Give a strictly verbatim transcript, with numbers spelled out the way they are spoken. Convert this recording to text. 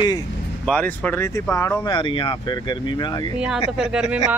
बारिश पड़ रही थी पहाड़ों में और यहाँ फिर गर्मी में आ गए। यहाँ तो फिर गर्मी में।